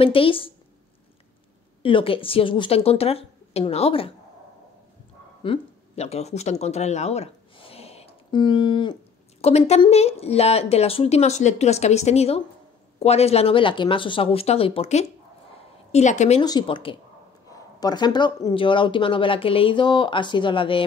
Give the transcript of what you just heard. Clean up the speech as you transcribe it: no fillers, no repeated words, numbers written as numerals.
Comentéis lo que si os gusta encontrar en una obra. Lo que os gusta encontrar en la obra. Comentadme de las últimas lecturas que habéis tenido, cuál es la novela que más os ha gustado y por qué, y la que menos y por qué. Por ejemplo, yo la última novela que he leído ha sido la de